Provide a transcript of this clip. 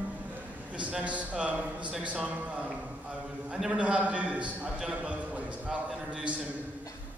This next song, I never know how to do this. I've done it both ways. I'll introduce him.